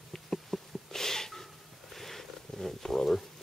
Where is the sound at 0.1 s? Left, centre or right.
Centre.